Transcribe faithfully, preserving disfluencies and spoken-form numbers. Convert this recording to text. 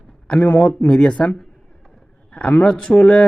আমি মোহাম্মদ মেহেদী হাসান। আমরা চলে।